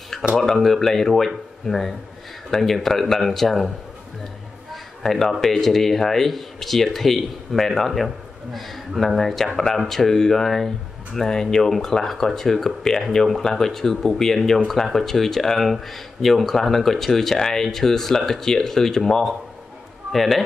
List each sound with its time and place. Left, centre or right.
0.1 s a sound: centre
0.6 s speech: centre
5.0 s speech: centre
20.1 s a man's voice: centre